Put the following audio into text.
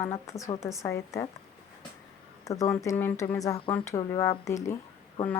प्रमाणातच होतं साहित्यात. तर 2-3 मिनटं मी झाकून ठेवली, वाफ दिली. पुन्हा.